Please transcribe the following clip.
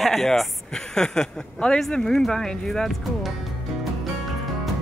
Yeah. Oh, there's the moon behind you. That's cool.